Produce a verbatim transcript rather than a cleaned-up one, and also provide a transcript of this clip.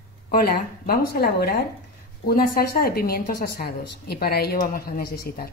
Hola, vamos a elaborar una salsa de pimientos asados y para ello vamos a necesitar.